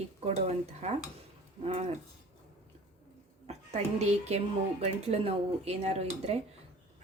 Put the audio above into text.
ಕೊಡುವಂತಹ ಥಂಡಿ, ಕೆಮ್ಮು, ಗಂಟ್ಲು ನೋವು ಏನಾದ್ರು ಇದ್ದರೆ.